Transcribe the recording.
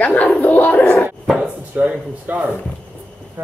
I'm out of the water! That's the dragon from Skyrim.